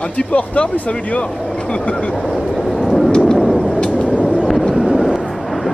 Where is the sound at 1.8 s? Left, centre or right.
Left.